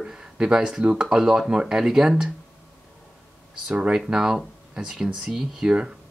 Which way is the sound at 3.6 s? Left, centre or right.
Centre.